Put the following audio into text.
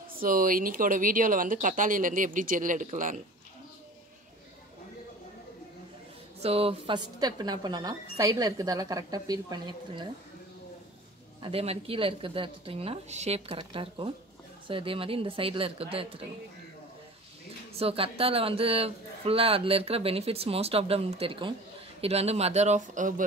So இன்றைக்கோட வீடியோவில் வந்து கத்தாழையிலேருந்து எப்படி ஜெல் எடுக்கலான்னு. So first step என்ன பண்ணோன்னா, சைடில் இருக்கிறதெல்லாம் கரெக்டாக பீல் பண்ணி எடுத்துருங்க. அதே மாதிரி கீழே இருக்கிறத எடுத்துட்டிங்கன்னா ஷேப் கரெக்டாக இருக்கும். ஸோ இதே மாதிரி இந்த சைடில் இருக்கிறத எடுத்துடுங்க. ஸோ கத்தாழை வந்து ஃபுல்லாக அதில் இருக்கிற benefits most of them தெரியும். இது வந்து mother of herb.